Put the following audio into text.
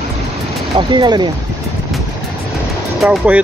Aqui, galerinha, tá o corredor.